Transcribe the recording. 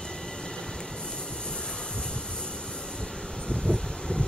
(no speech)